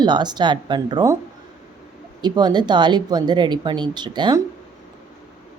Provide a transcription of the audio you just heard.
லாஸ்ட்டாக ஆட் பண்ணுறோம். இப்போ வந்து தாளிப்பு வந்து ரெடி பண்ணிகிட்ருக்கேன்.